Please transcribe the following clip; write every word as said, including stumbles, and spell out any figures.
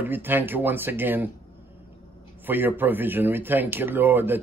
We thank you once again for your provision. We thank you, Lord, that